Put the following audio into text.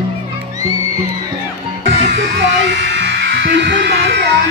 Like to call Principal Ma'am.